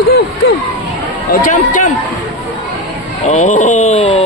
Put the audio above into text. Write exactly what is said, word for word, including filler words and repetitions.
Go, go. Oh, jump, jump. Oh.